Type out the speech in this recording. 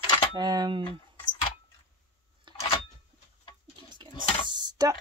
Keeps getting stuck.